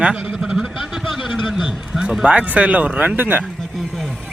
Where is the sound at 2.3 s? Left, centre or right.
Right.